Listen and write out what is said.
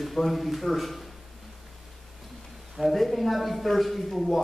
Is going to be thirsty. Now, they may not be thirsty for water.